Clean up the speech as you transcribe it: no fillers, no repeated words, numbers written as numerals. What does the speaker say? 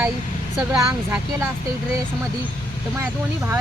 सगळं अंग झाकेलं असते ड्रेसमध्ये. तर माझ्या दोन्ही भावा.